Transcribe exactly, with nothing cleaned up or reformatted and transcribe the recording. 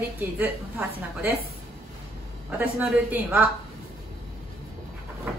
リッキーズ本橋菜子です。私のルーティンは。